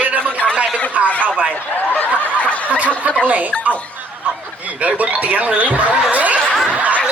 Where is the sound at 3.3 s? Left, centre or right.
Right.